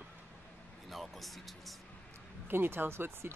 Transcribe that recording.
In our constituency. Can you tell us what